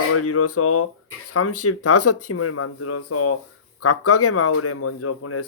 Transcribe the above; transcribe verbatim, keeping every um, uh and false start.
이뤄서 삼십다섯 팀을 만들어서 각각의 마을에 먼저 보냈습니다.